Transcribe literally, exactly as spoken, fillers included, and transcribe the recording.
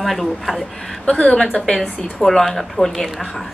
มาดู palette ก็คือมันจะเป็นสีโทนร้อนกับโทนเย็นนะคะ